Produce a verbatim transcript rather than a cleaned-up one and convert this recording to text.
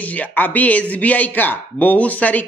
अभी S B I का बहुत सारी।